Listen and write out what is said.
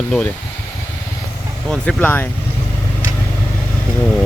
ดูดิ นู่น zipline โอ้โห